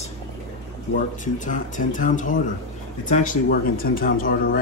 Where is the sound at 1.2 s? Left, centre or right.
Left.